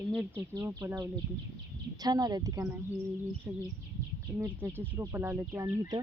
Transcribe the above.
मिरच्याची रोपं लावले ती छान आले ती का नाही? ही ही सगळी मिरच्याचीच रोपं लावले ती. आणि इथं.